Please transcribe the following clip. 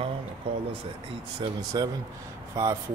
Or call us at 877-54.